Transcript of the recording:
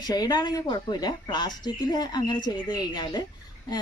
ഷെയ്ഡാണെങ്കിൽ കുഴപ്പമില്ല. പ്ലാസ്റ്റിക്കിൽ അങ്ങനെ ചെയ്ത് കഴിഞ്ഞാൽ